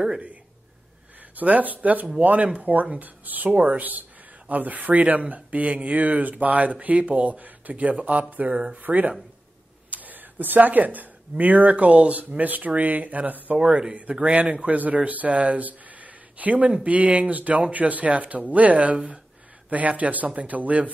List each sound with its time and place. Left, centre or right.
1.3 s speech: right
8.5 s speech: right
8.8 s speech: right
13.6 s speech: right
14.2 s speech: right